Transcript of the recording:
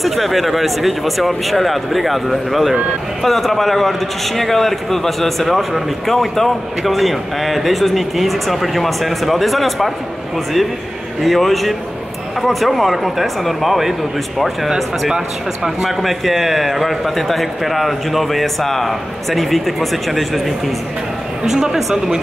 Se você estiver vendo agora esse vídeo, você é um abichalhado. Obrigado, velho. Valeu. Fazendo o trabalho agora do Tichinha, galera, aqui pelos bastidores do CBLOL, chamando Micão, então. Micãozinho, desde 2015 que você não perdia uma série no CBLOL, desde o Allianz Parque, inclusive. E hoje aconteceu, uma hora acontece, é normal aí do esporte, né? Faz parte, faz parte. Como é que é agora pra tentar recuperar de novo aí essa série invicta que você tinha desde 2015? A gente não tá pensando muito.